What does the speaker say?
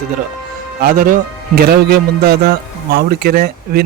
ಆದರೂ ಗೆರವುಗೆ ಮುಂದಾದ ಮಾವಿನಕೆರೆ ವಿ.